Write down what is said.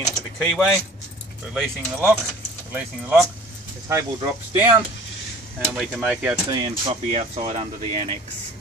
Into the keyway, releasing the lock, releasing the lock. The table drops down and we can make our tea and coffee outside under the annex.